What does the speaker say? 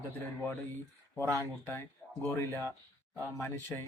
ഒരുപാട് ഈ orangutan, guerrilla, മനുഷ്യൻ.